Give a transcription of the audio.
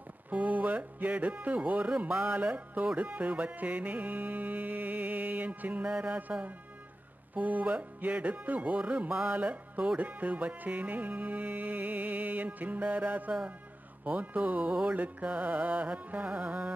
பூவை எடுத்து ஒரு மாலை தொடுத்து வச்சேனே என் சின்ன ராசா. பூவை எடுத்து ஒரு மாலை தொடுத்து வச்சேனே என் சின்ன ராசா, உன் தோளுக்காகத்தான்.